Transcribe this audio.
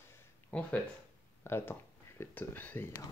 En fait, attends, je vais te faire.